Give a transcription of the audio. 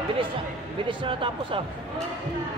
Bilis na natapos ah.